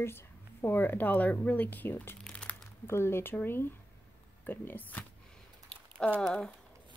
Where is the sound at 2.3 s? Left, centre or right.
Centre.